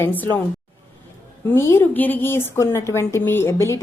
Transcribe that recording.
సెన్స్లో ఉంటుంది. మీరు గిరిగీసుకున్నటువంటి మీ ఎబిలిటీ.